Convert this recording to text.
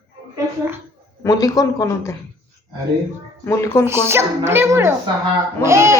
मुली कोण कोण होत्या? अरे. मुली कोण कोण? सगळे मुलं. 6. मुली.